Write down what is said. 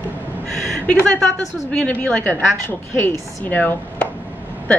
Because I thought this was going to be like an actual case, you know, that